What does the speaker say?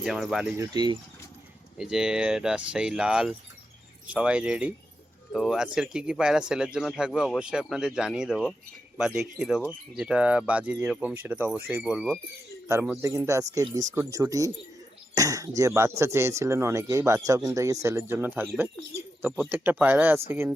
যে আমার বালিঝুটি, এই যে রাজশাহী লাল, সবাই রেডি। তো আজকের কী কী পায়রা সেলের জন্য থাকবে অবশ্যই আপনাদের জানিয়ে দেবো বা দেখিয়ে দেবো। যেটা বাজি যেরকম সেটা তো অবশ্যই বলবো। তার মধ্যে কিন্তু আজকে বিস্কুট ঝুটি যে বাচ্চা চেয়েছিলেন অনেকেই, বাচ্চাও কিন্তু এই সেলের জন্য থাকবে। তো প্রত্যেকটা পায়রাই আজকে কিন্তু।